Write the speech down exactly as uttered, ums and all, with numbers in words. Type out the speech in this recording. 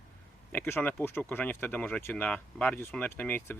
Jak już one puszczą korzenie, wtedy możecie na bardziej słoneczne miejsce.